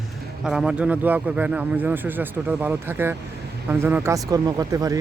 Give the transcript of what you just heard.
আর আমার জন্য দোয়া করবেন, আমি যেন শরীর স্বাস্থ্যটা ভালো থাকে, আমি যেন কাজকর্ম করতে পারি।